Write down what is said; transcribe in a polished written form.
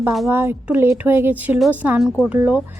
বাবা একটু লেট হয়ে গেছিলো, স্নান করলো।